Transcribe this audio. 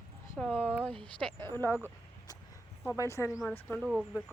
So ಇಷ್ಟೇ vlog. Mobile ಸರಿ ಮಾಡಿಸ್ಕೊಂಡು ಹೋಗಬೇಕು.